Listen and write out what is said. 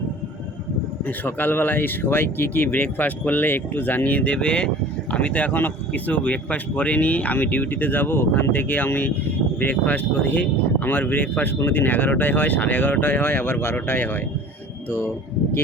সকালবেলায় সবাই কী কী ব্রেকফাস্ট করলে একটু জানিয়ে দেবে। আমি তো এখনও কিছু ব্রেকফাস্ট করিনি, আমি ডিউটিতে যাব, ওখান থেকে আমি ব্রেকফাস্ট করি। আমার ব্রেকফাস্ট কোনো দিন 11টায় হয়, 11:30টায় হয়, আবার 12টায় হয়। তো।